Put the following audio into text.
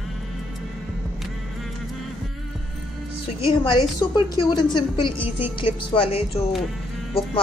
सो ये हमारे super cute and simple easy clips वाले जो बुक।